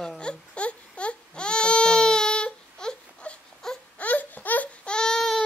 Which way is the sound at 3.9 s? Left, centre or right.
Left.